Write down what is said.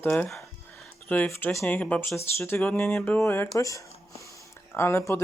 Której wcześniej chyba przez 3 tygodnie nie było jakoś, ale.